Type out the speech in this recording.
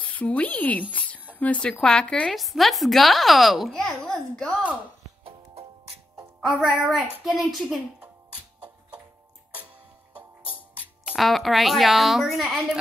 Sweet, Mr. Quackers. Let's go. Yeah, let's go. All right, all right. Get in, chicken. All right, you all. We're going to end it.